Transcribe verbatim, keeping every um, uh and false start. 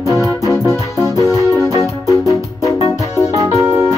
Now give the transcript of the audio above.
(no speech)